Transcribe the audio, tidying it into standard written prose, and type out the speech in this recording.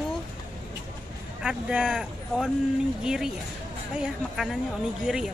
Ada onigiri ya, apa ya makanannya onigiri ya,